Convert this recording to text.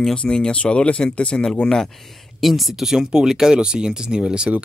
Niños, niñas o adolescentes en alguna institución pública de los siguientes niveles educativos.